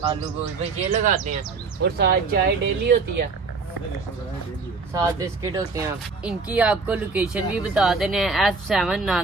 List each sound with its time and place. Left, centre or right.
0.7 s speech: right
4.9 s speech: centre